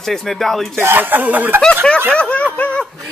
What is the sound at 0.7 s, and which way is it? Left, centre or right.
Speech, right.